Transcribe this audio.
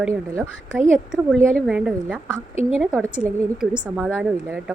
ഉണ്ടല്ലോ, കൈ എത്ര പൊള്ളിയാലും വേണ്ടതില്ല, ഇങ്ങനെ തുടച്ചില്ലെങ്കിൽ എനിക്കൊരു സമാധാനവും ഇല്ല കേട്ടോ.